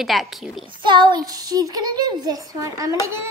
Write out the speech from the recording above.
That cutie. So she's gonna do this one. I'm gonna do